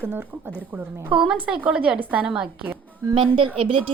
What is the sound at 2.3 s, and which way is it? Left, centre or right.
Speech, centre.